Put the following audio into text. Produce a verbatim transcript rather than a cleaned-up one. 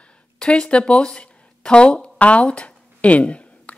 Twist both toe out, in.